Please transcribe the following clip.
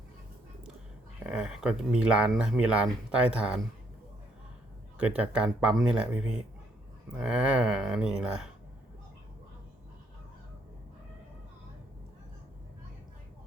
ก็มีลานนะมีลานใต้ฐาน เกิดจากการปั๊มนี่แหละพี่ๆ นี่นะ